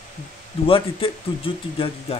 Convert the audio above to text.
2.73 GHz.